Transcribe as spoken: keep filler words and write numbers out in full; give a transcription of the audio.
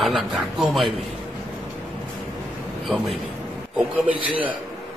หลักฐานก็ไม่มี ก็ไม่มีผมก็ไม่เชื่อ